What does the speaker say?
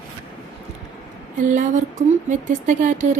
എല്ലാവർക്കും വ്യത്യസ്ത കാറ്റഗറി.